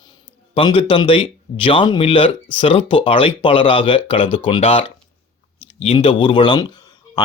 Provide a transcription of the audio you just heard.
பங்கு தந்தை John Miller சிறப்பு அழைப்பாளராக கலந்து கொண்டார். இந்த ஊர்வலம்.